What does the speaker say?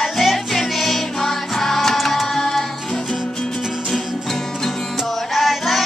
Lift your name on high. Lord, I